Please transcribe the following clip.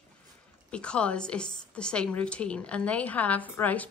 because it's the same routine. And they have, right,